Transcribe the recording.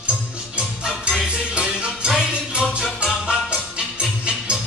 A crazy little train in Cochabamba.